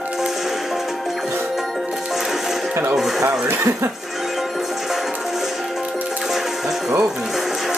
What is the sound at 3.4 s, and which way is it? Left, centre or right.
Speech, right.